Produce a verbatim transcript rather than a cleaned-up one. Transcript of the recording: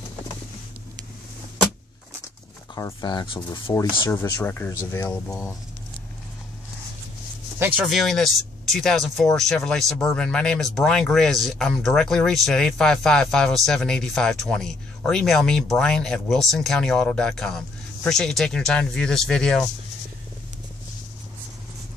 Carfax, over forty service records available. Thanks for viewing this two thousand four Chevrolet Suburban. My name is Brian Grizz. I'm directly reached at eight five five, five oh seven, eight five two zero or email me, Brian at wilson county auto dot com. Appreciate you taking your time to view this video.